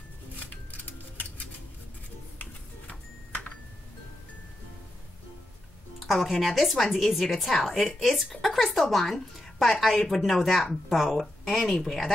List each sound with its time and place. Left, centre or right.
5.9 s a woman's voice: centre